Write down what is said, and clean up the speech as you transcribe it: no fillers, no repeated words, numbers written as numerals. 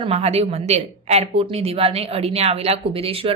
મહાદેવ મંદિર, એરપોર્ટની દિવાલને અડીને આવેલા કુબેરેશ્વર.